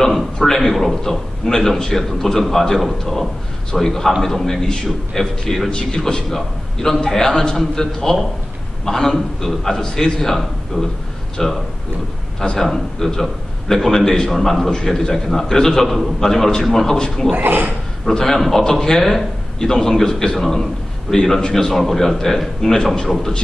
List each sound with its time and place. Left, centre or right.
0.1 s a man's voice: centre
17.4 s a man's voice: right
18.0 s a man's voice: centre